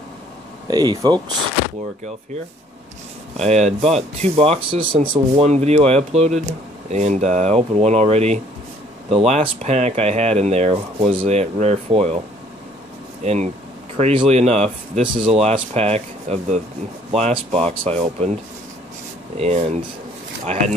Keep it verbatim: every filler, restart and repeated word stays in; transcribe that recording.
Hey folks, Caloric Elf here. I had bought two boxes since the one video I uploaded, and uh, I opened one already. The last pack I had in there was a rare foil, and crazily enough, this is the last pack of the last box I opened, and I had